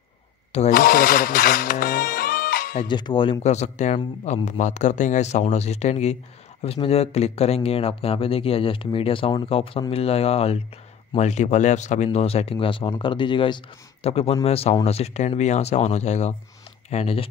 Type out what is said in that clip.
तो गाइस इस तरह से आप अपने फ़ोन में एडजस्ट वॉल्यूम कर सकते हैं। अब बात करते हैं guys sound assistant की। अब इसमें जो है क्लिक करेंगे एंड आपको यहाँ पे देखिए adjust media sound का ऑप्शन मिल जाएगा, मल्टीपल ऐप्स। अब इन दोनों सेटिंग को यहाँ से ऑन कर दीजिएगा गाइस, तो आपके फ़ोन में साउंड असिस्टेंट भी यहाँ से ऑन हो जाएगा। And adjust